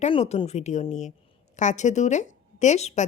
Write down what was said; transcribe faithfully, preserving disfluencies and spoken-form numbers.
নতুন ভিডিও নিয়ে। কাছে দূরে, দেশ বা।